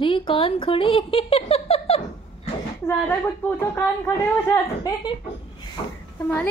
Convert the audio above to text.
कान खड़े। ज्यादा कुछ पूछो कान खड़े हो जाते हैं। तुम्हारे।